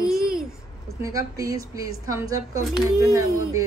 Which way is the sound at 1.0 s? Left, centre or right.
Centre.